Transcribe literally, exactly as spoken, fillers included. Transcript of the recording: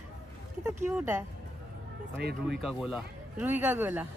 कितना क्यूट है। भाई, रुई का गोला। रुई का गोला।